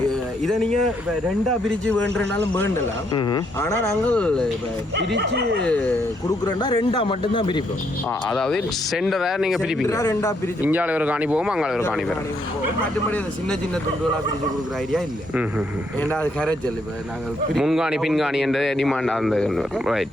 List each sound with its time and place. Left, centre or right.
0.1 s a sound: centre
1.9 s speech: centre
4.9 s speech: right
5.6 s speech: centre
6.4 s speech: centre
8.3 s speech: centre
9.8 s speech: centre
10.6 s speech: centre
14.9 s speech: centre